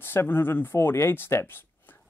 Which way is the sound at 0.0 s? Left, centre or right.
Left.